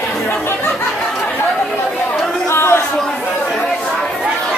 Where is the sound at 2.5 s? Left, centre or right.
Left.